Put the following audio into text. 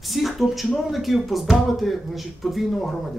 Всіх топ-чиновників позбавити, значить, подвійного громадянства.